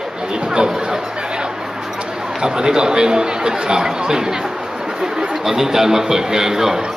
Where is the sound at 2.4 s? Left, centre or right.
Centre.